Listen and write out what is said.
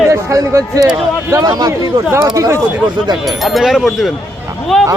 দেশ স্বাধীন করছে, জামাত কি করছে? আপনি কারে ভোট দিবেন?